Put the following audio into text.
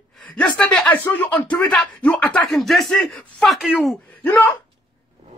Yesterday I saw you on Twitter, you attacking Jesse. Fuck you. You know?